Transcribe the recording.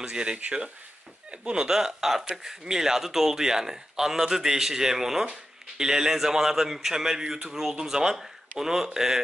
Gerekiyor. Bunu da artık miladı doldu yani. Anladı değişeceğimi onu. İlerleyen zamanlarda mükemmel bir YouTuber olduğum zaman onu.